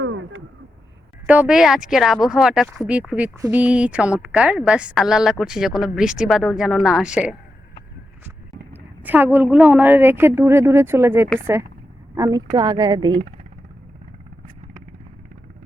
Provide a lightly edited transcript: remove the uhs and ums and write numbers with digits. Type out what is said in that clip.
তবে আজকের আবহাওয়াটা খুবই খুবই খুবই চমৎকার। বাস আল্লাহ আল্লাহ করছি যে কোনো বৃষ্টি বাদল যেন না আসে। ছাগলগুলো ওনারা রেখে দূরে দূরে চলে যাইতেছে, আমি একটু আগায় দিই।